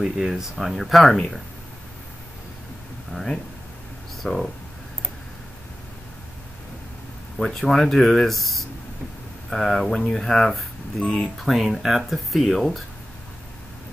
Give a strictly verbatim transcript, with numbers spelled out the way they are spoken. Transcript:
Is on your power meter. All right, so what you want to do is uh, when you have the plane at the field,